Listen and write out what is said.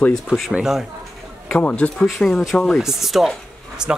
Please push me. No. Come on, just push me in the trolley. Just stop. It's not.